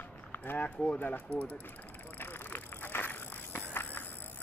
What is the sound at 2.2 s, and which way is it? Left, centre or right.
Bicycle, left.